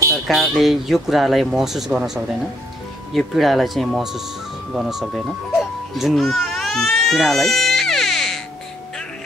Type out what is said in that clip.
सरकारले यो कुरालाई महसुस गर्न सक्दैन, यो पीडालाई चाहिँ महसुस गर्न सक्दैन, जुन पीडालाई।